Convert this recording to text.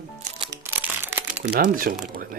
これ何でしょうね、これね。